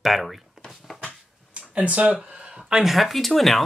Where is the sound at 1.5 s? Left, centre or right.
Right.